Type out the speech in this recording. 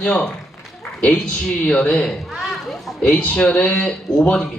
H열의 5번입니다.